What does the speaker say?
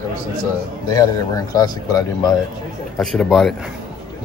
Ever since they had it at Rare and Classic, but I didn't buy it. I should have bought it.